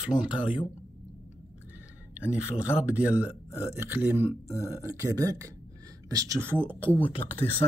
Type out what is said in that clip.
في لونتاريو، يعني في الغرب ديال إقليم كيبيك، باش تشوفوا قوة الاقتصاد.